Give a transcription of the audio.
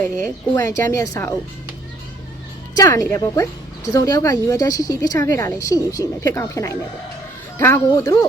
တယ်ကိုရန်ကျမ်းမြတ်စာအုပ်ကြနေတယ်ပေါ့ကွယ်။တစုံတယောက်ကရည်ရွယ်ချက်ရှိရှိပစ်ချခဲ့တာလည်းရှိရင်ရှိမယ်ဖြစ်ကောင်းဖြစ်နိုင်မယ်ပေါ့။ဒါကိုသူတို့